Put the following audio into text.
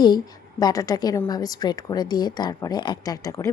এই ব্যাটারটাকে এরমভাবে স্প্রেড করে দিয়ে তারপরে একটা একটা করে।